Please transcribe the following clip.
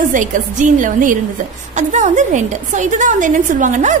ஜைகஸ் ஜீனில் வந்து இருந்தது. அதுதான் வந்து ரெண்டு. ஸோ இதுதான் வந்து என்னன்னு சொல்லுவாங்கன்னா